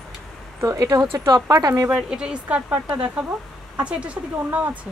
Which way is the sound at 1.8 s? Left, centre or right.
Centre.